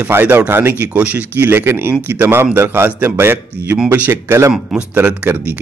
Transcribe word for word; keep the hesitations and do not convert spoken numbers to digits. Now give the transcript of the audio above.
फ़ायदा उठाने की कोशिश की, लेकिन इनकी तमाम दरखास्तें बयक जुम्बिश कलम मुस्तरद कर दी गई।